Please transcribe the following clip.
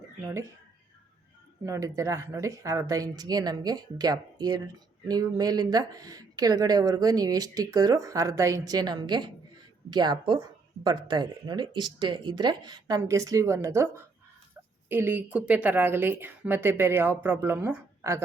ನೋಡಿ, ನೋಡಿದ್ದೀರಾ? ನೋಡಿ, ಅರ್ಧ ಇಂಚಿಗೆ ನಮಗೆ ಗ್ಯಾಪ್. ನೀವು ಮೇಲಿಂದ ಕೆಳಗಡೆವರೆಗೂ ನೀವು ಎಷ್ಟು ಇಕ್ಕಿದ್ರೂ ಅರ್ಧ ಇಂಚೇ ನಮಗೆ ಗ್ಯಾಪು ಬರ್ತಾಯಿದೆ. ನೋಡಿ, ಇಷ್ಟೇ ಇದ್ದರೆ ನಮಗೆ ಸ್ಲೀವ್ ಅನ್ನೋದು ಇಲ್ಲಿ ಕುಪ್ಪೆ ಥರ ಆಗಲಿ ಮತ್ತು ಬೇರೆ ಯಾವ ಪ್ರಾಬ್ಲಮ್ಮು ಆಗ.